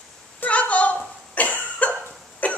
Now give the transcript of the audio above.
Bravo!